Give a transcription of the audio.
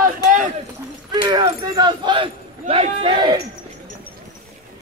Das Volk! Wir sind das Volk! Bleibt stehen!